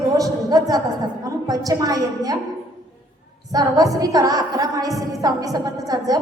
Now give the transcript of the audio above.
दोष निघत जात असतात. म्हणून पंचमहायज्ञ सर्वस्वी करा. 11 माळी श्री स्वामी समर्थाचा जप.